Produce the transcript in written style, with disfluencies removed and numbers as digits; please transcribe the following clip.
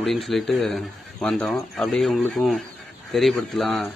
அப்படின்னு சொல்லிட்டு வந்தோம். அப்படியே உங்களுக்கும் தெரியப்படுத்தலாம்.